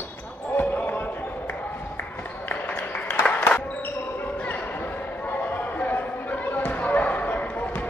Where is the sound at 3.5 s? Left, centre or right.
Left.